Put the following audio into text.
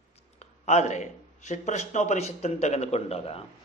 ಆದರೆ ಷಟ್ಪ್ರಶ್ನೋಪನಿಷತ್ತನ್ನು ತೆಗೆದುಕೊಂಡಾಗ.